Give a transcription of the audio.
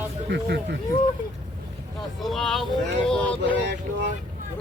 На славу роду.